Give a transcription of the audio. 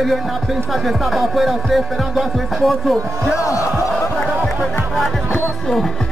En la pista, yo estaba afuera, usted esperando a su esposo. Yo, claro que esperaba al esposo.